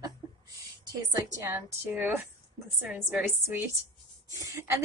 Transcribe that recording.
Tastes like jam too. Glycerin is very sweet. And